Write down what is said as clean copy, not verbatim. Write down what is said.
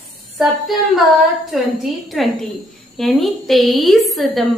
सितंबर 2020 यानी 23 सितंबर।